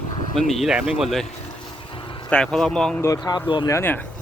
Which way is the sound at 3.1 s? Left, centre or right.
Left.